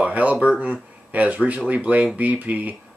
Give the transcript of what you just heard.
Halliburton has recently blamed BP.